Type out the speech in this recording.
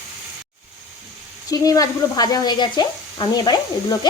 চিংড়ি মাছগুলো ভাজা হয়ে গেছে, আমি এবারে এগুলোকে